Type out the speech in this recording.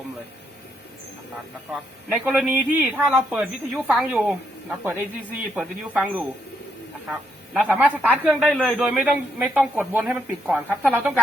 มเลย นะครับแล้วก็ในกรณีที่ถ้าเราเปิดวิทยุฟังอยู่เราเปิด ACC เปิดวิทยุฟังอยู่ นะครับเราสามารถสตาร์ทเครื่องได้เลยโดยไม่ต้องกดวนให้มันปิดก่อนครับ ถ้าเราต้องการ